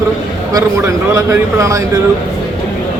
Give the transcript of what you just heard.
വേറൊരു മൂഡ്. ഇന്റർവെല്ലൊക്കെ കഴിയുമ്പോഴാണ് അതിന്റെ ഒരു.